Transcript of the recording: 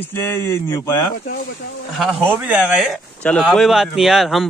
इसलिए ये नहीं हो पाया। हाँ हो भी जाएगा ये। चलो कोई बात नहीं यार, हम।